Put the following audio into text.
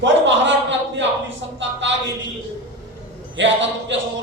पण महाराष्ट्रातली आपली सत्ता का गेली हे आता तुमच्या समोर.